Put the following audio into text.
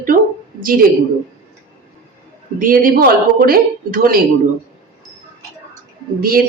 একটু জিরে গুঁড়ো, দিয়ে দিব অল্প করে ধনে গুঁড়ো, দিয়ে।